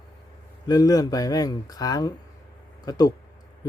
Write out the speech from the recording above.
เลื่อนๆไปแม่งค้าง กระตุก